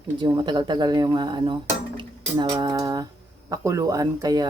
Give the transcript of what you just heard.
Medyo matagal-tagal yung na pakuluan kaya.